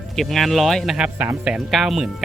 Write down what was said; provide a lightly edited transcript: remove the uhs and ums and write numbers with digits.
เก็บงาน100นะครับ399,000